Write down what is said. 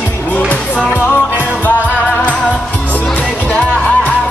人揃えば素敵だ。